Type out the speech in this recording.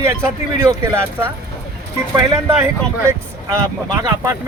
यासाठी व्हिडिओ केला आजचा की पहिल्यांदा हे कॉम्प्लेक्स मागं अपार्टमेंट.